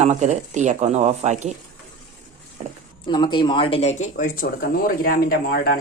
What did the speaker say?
നമുക്കിത് തീയൊക്കെ ഒന്ന് ഓഫാക്കി എടുക്കാം. നമുക്ക് ഈ മോൾഡിലേക്ക് ഒഴിച്ചു കൊടുക്കാം. 100 ഗ്രാമിന്റെ മോൾഡാണ്.